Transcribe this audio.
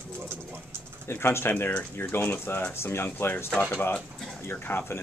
11-1. In crunch time there, you're going with some young players. Talk about your confidence.